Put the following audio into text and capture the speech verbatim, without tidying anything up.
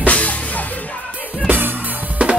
(no speech)